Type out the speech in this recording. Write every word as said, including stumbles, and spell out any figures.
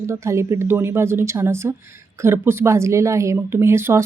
थालीपीठ दोन्ही बाजूनी छान असं खरपूस भाजलेलं आहे. मग तुम्ही हे सॉस.